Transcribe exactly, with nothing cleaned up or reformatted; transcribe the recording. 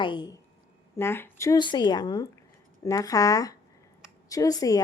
นะชื่อเสียง นะคะ ชื่อเสียง